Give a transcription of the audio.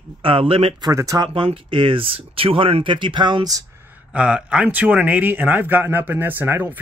Limit for the top bunk is 250 pounds. I'm 280 and I've gotten up in this and I don't feel